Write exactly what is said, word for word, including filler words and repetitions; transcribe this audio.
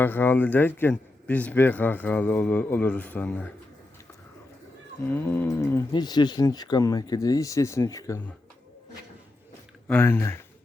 K'lı derken biz P K K'lı olur, oluruz sonra. Hmm, hiç sesini çıkarma kedi, hiç sesini çıkarma. Aynen.